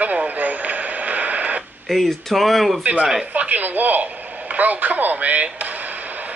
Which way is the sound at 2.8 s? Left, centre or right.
Right.